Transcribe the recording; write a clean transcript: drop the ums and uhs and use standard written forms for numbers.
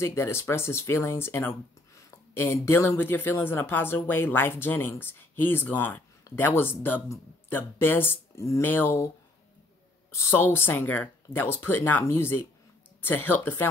That expresses feelings and dealing with your feelings in a positive way. Lyfe Jennings, he's gone. That was the best male soul singer that was putting out music to help the family.